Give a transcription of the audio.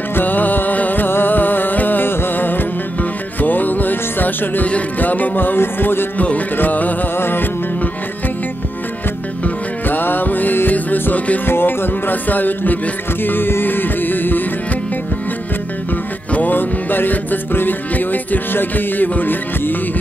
Там. Полночь Саша лезет к дамам, а уходит по утрам. Дамы из высоких окон бросают лепестки. Он борец за справедливость, и шаги его легки.